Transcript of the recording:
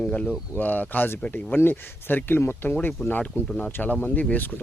వరంగల్, కాజీపేట ఇవన్నీ సర్కిల్ మొత్తం కూడా ఇప్పుడు నాటుకుంటున్నారు, చాలామంది వేసుకుంటున్నారు.